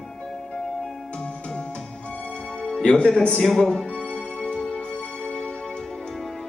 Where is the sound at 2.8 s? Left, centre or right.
Left.